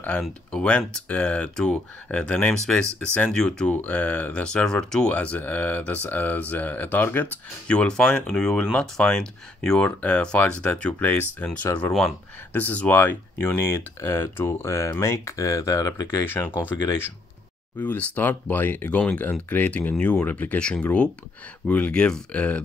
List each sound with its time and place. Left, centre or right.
0.5 s speech: centre
7.6 s speech: centre; by 16.1 s left
16.2 s speech: left
17.7 s speech: left